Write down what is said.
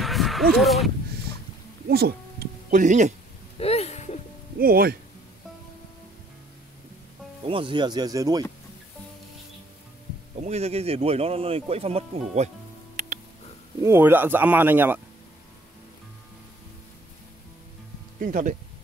Ui trời. Ui rồi. Con gì nhỉ? Ui. Đúng là rìa đuôi. Có một cái rìa đuôi nó quẫy phát mất. Ui. Ui, đã dã man anh em ạ. Kinh thật đấy.